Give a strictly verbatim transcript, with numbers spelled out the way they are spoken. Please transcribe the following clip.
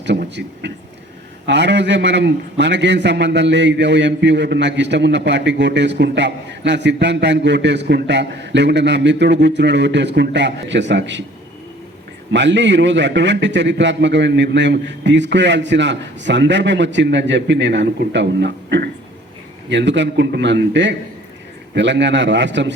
రాష్ట్రం వచ్చింది. ఆ రోజే మనం మనకేం సంబంధం లే, ఇదే ఎంపీ ఓటు, నాకు ఇష్టమున్న పార్టీకి ఓటేసుకుంటా, నా సిద్ధాంతానికి ఓటేసుకుంటా, లేకుంటే నా మిత్రుడు కూర్చున్నాడు ఓటేసుకుంటా. సాక్షి మళ్ళీ ఈరోజు అటువంటి చరిత్రాత్మకమైన నిర్ణయం తీసుకోవాల్సిన సందర్భం వచ్చిందని చెప్పి నేను అనుకుంటా ఉన్నా. ఎందుకు అనుకుంటున్నానంటే తెలంగాణ రాష్ట్రం.